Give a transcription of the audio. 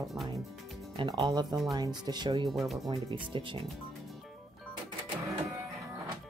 Outline and all of the lines to show you where we're going to be stitching.